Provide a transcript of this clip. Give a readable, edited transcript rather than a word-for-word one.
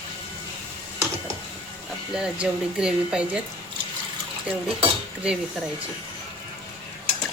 आपल्याला जेवढी ग्रेव्ही पाहिजेत तेवढी ग्रेव्ही करायची.